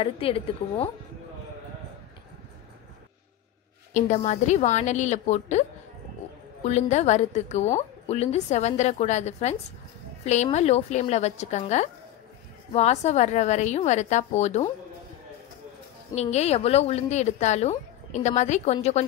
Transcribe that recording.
வறுத்து எடுத்துக்குவோம். இந்த மாதிரி வாணலியில் போட்டு உளுந்தை வறுத்துக்குவோம். உளுந்து செவந்துடக்கூடாது ஃப்ரெண்ட்ஸ். ஃப்ளேமை லோ ஃப்ளேமில் வச்சுக்கோங்க. வாசம் வர்ற வரையும் வறுத்தா போதும். நீங்கள் எவ்வளோ உளுந்து எடுத்தாலும் இந்த மாதிரி கொஞ்சம் கொஞ்சம்.